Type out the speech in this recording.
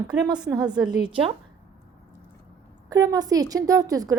Kremasını hazırlayacağım. Kreması için 400 gram.